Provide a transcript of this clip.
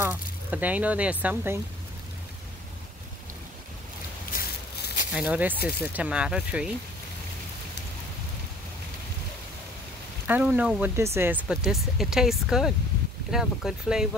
But I know there's something. I know this is a tomato tree. I don't know what this is, but it tastes good. It have a good flavor.